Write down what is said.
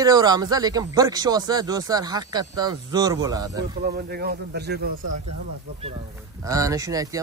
Beraveramiz, lekin bir kishi olsa, do'stlar, haqiqatdan zo'r bo'ladi. Qo'y qilaman degan odam bir joyda olsa, aka, hammasi bir qo'lani qo'y. Ana shuni aytyapman.